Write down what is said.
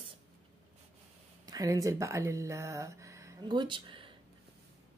هننزل بقى لل language.